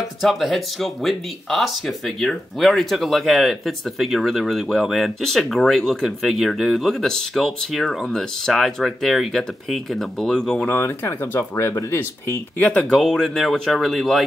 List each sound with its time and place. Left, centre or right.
0.0 s speech: centre
10.7 s speech: left; by 14.2 s centre